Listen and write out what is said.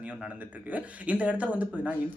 நடந்துட்டு இருக்கு. இந்த இடத்துல வந்து பார்த்தீங்கன்னா,